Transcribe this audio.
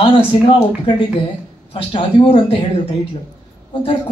ನಾನು cinema ಒಪ್ಕೊಂಡಿದ್ದೆ first 13 ಅಂತ ಹೇಳಿದ್ರು ಟೈಟ್ಲು ಒಂಥರ.